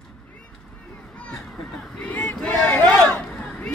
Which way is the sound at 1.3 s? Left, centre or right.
Centre.